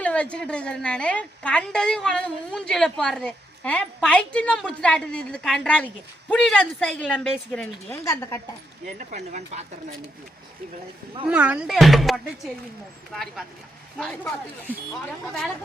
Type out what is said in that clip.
வச்சுக்கிட்டு இருக்கிறேன் நானு. கண்டதையும் கொண்டாந்து மூஞ்சில போடுறது. பைத்தியம் தான் பிடிச்சிட்டு ஆட்டுது இது கன்றாவிக்கு. புரியுது? அந்த சைக்கிள் நான் பேசிக்கிறேன். இன்னைக்கு எங்க அந்த கட்டை? என்ன பண்ணுவேன்னு பாத்துறேன் நான் இன்னைக்கு. இவளை சும்மா மண்டையை உடச்சி எறியணும். வாடி பாத்துக்கலாம், வாடி பாத்துக்கலாம். எங்க விளக்கு.